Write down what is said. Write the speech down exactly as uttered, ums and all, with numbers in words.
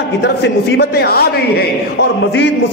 की तरफ से मुसीबतें आ गई हैं और मजीद।